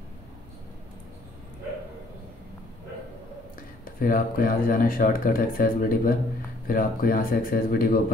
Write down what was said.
तो फिर आपको यहाँ से जाना है शॉर्टकट एक्सेसिबिलिटी पर। फिर आपको यहाँ से एक्सेसिबिलिटी को ओपन।